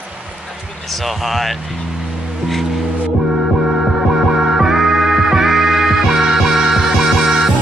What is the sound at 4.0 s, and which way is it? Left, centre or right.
Music, centre.